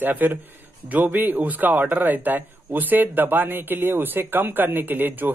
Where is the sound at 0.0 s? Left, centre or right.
Right.